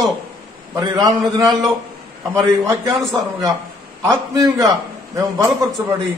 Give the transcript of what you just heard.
మరి రానున్న దినాల్లో మరి వాక్యానుసారముగా ఆత్మీయంగా మేము బలపరచబడి.